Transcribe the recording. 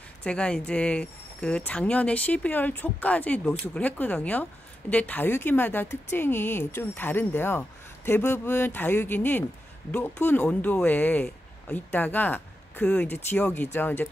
제가 이제 그 작년에 12월 초까지 노숙을 했거든요. 근데 다육이마다 특징이 좀 다른데요. 대부분 다육이는 높은 온도에 있다가 그 이제 지역이죠. 이제.